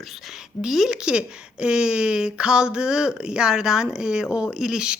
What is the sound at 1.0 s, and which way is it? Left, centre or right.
Speech, centre.